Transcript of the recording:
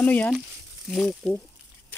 Ano yan? Buko.